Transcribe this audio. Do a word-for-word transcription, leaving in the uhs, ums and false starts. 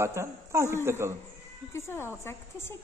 Zaten takipte kalın. Güzel olacak. Teşekkür.